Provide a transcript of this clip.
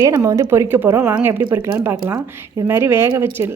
நம்ம வந்து பொரிக்க போகிறோம். வாங்க எப்படி பொரிக்கலாம்னு பார்க்கலாம். இது மாதிரி வேக வச்சு.